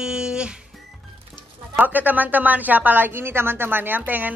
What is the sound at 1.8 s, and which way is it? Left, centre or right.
A woman's voice, right.